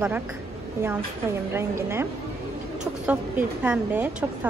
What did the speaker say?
Olarak yansıtayım rengini. Çok soft bir pembe, çok tatlı.